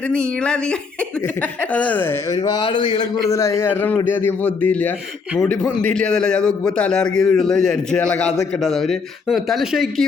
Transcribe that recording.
നീളം അധികം. അതെ അതെ, ഒരുപാട് നീളം കൂടുതലായ കാരണം മുടി അധികം പൊന്തിയില്ല. മുടി പൊന്തിയില്ല എന്നല്ല, ഞാൻ നോക്കുമ്പോൾ തല ഇറങ്ങി വീഴുന്ന വിചാരിച്ച് ഇളകാതെ നിൽക്കണ്ടത് അവര് തല ഷെയ്ക്ക്.